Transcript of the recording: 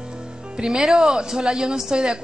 Primero, Chola, yo no estoy de acuerdo.